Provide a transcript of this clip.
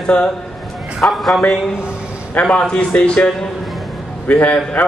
Upcoming MRT station, we have.